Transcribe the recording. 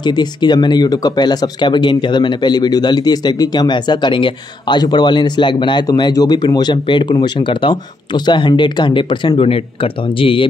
की थी इसकी, जब मैंने यूट्यूब का पहला सब्सक्राइबर गेन किया था, मैंने पहली वीडियो डाली थी इस टाइप की कि हम ऐसा करेंगे। आज ऊपर वाले ने इस लायक बनाया, तो मैं जो भी promotion, paid promotion करता हूँ उसका 100 का 100% डोनेट करता हूँ। जी ये।